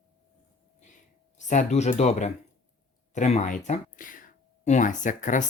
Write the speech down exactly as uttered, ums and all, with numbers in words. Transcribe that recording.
Все дуже добре тримається. Ось як красиво.